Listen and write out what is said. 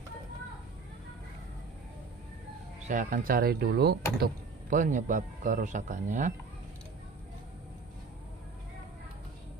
Saya akan cari dulu untuk penyebab kerusakannya.